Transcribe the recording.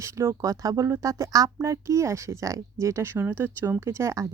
কথা বললো তাতে আপনার কি আসে যায়? যেটা শুনে তো চমকে যায় আদি।